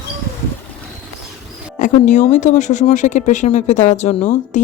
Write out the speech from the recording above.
এখন নিয়মিত আমার শ্বশুরমশাইকে প্রেশার মেপে দেওয়ার জন্য।